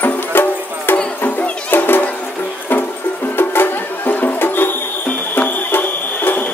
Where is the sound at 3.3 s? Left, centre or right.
Left.